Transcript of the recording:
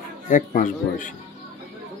1 মাস বয়সী।